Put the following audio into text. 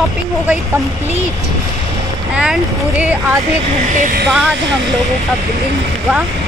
Shopping हो गई complete and पूरे आधे घंटे बाद हम लोगों का बिलिंग हुआ।